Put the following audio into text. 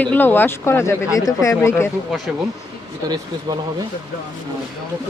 এগুলো ওয়াশ করা যাবে যেহেতু ফ্যাব্রিকের। ওয়াশেবল, ভিতরে স্পেস ভালো হবে।